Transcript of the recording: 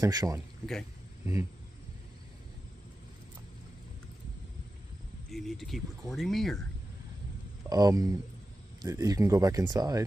Name's Sean. Okay. Mm-hmm. Do you need to keep recording me, or? You can go back inside.